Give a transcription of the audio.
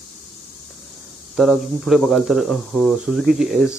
तर अजून पुढे बघाल तर सुझुकीची एस.